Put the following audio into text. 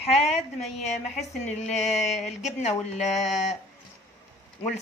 لحد ما أحس ان الجبنة.